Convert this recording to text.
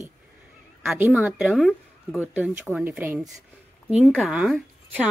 అది మాత్రం గుర్తుంచుకోండి ఫ్రెండ్స్. ఇంకా.